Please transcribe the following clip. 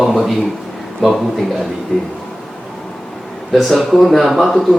Maging mabuting alipin. Dasal ko na matutunan.